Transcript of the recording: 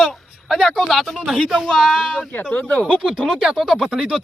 અલ્યા કહું દાંતનું નહીં દઉં આ. કહેતો તો. હું પૂથલું કહેતો તો ભતલી તો.